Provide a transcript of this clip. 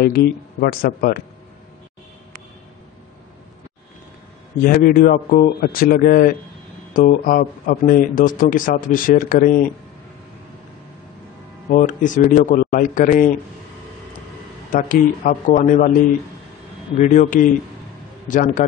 जाएगी व्हाट्सएप पर। यह वीडियो आपको अच्छी लगे तो आप अपने दोस्तों के साथ भी शेयर करें और इस वीडियो को लाइक करें ताकि आपको आने वाली वीडियो की जानकारी।